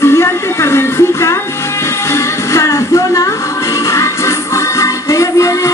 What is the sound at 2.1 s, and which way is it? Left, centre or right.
Music, left.